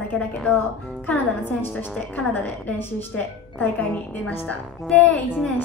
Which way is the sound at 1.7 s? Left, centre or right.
Left.